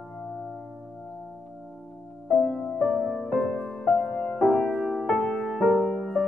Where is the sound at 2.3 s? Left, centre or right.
Centre.